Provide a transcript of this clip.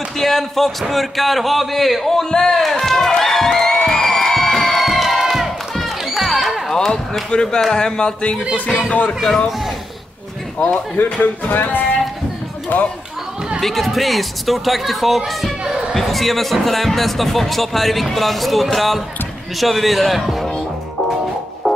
71 Foxburkar har vi Olle! Ja, nu får du bära hem allting. Vi får se om du orkar dem. Ja, hur tungt som helst. Ja. Vilket pris! Stort tack till Fox. Vi får se vem som tar hem nästa Foxhopp här i Vikbolandets skoterhall. Nu kör vi vidare.